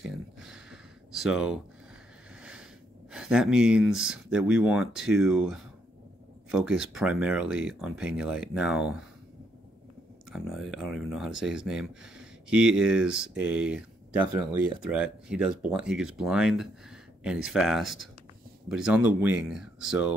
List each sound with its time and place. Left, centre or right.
0.4 s gasp: centre
3.1 s speech: centre
10.3 s speech: centre
14.2 s speech: centre
14.8 s speech: centre